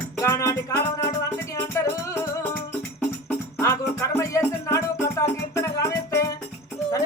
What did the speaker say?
కానాటి కాలం నాడు అందుకే అంటారు, నాకు కర్మ చేస్తున్నాడు కథ కీర్తన కావేస్తే.